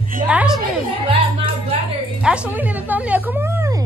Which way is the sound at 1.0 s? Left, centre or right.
Centre.